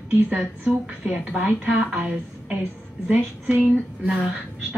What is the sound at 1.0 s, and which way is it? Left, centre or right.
Speech, centre.